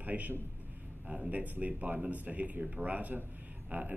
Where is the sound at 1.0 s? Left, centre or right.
Centre.